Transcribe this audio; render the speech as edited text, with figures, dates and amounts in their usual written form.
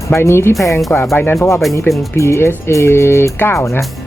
ใบนี้ที่แพงกว่าใบนั้นเพราะว่าใบนี้เป็น PSA 9 นะ